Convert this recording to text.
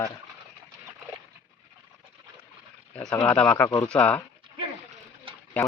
या सगळं आता माका करूचा. त्यामुळे.